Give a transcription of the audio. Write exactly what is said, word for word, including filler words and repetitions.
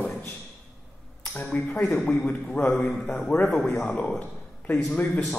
Knowledge. And we pray that we would grow in, uh, wherever we are, Lord. Please move us